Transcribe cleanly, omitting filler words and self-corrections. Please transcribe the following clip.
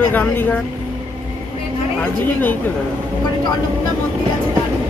গান্ধীঘাট আর কিছু নেই তো দাদা। ওখানে অন্নপূর্ণা মন্দির আছে, দারুণ।